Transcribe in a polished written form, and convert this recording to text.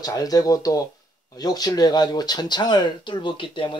잘 되고 또 욕실로 해가지고 천창을 뚫었기 때문에.